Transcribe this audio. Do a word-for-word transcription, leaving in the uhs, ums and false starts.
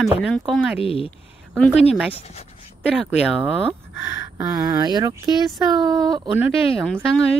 하면은 꽁알이 은근히 맛있더라고요. 어, 이렇게 해서 오늘의 영상을.